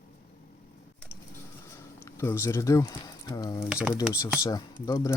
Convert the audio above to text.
Так, зарядив. Зарядився все добре.